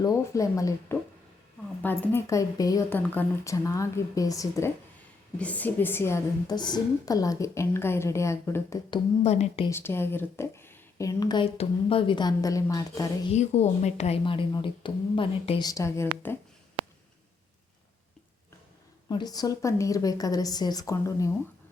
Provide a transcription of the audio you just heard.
Low ಫ್ಲೇಮಲ್ಲಿಟ್ಟು ಬದನೆಕಾಯಿ ಬೇಯೋ ತನಕನೂ ಚೆನ್ನಾಗಿ ಬೇಯಿಸಿದರೆ ಬಿಸಿ ಬಿಸಿಯಾದಂಥ ಸಿಂಪಲ್ಲಾಗಿ ಎಣ್ಗಾಯಿ ರೆಡಿ ಆಗಿಬಿಡುತ್ತೆ. ತುಂಬಾ ಟೇಸ್ಟಿಯಾಗಿರುತ್ತೆ. ಎಣ್ಗಾಯಿ ತುಂಬ ವಿಧಾನದಲ್ಲಿ ಮಾಡ್ತಾರೆ. ಹೀಗೂ ಒಮ್ಮೆ ಟ್ರೈ ಮಾಡಿ ನೋಡಿ, ತುಂಬಾ ಟೇಸ್ಟಾಗಿರುತ್ತೆ. ನೋಡಿ, ಸ್ವಲ್ಪ ನೀರು ಬೇಕಾದರೆ ಸೇರಿಸ್ಕೊಂಡು ನೀವು.